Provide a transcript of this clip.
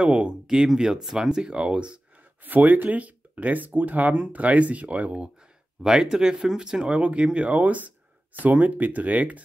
Euro geben wir 20 aus. Folglich Restguthaben 30 Euro. Weitere 15 Euro geben wir aus. Somit beträgt